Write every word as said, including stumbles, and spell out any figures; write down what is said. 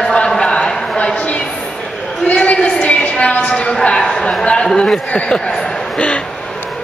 Fun guy. Like, he's clearing the stage now to do a backflip. That, that's very impressive.